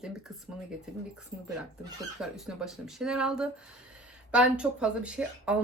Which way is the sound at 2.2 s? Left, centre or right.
Centre.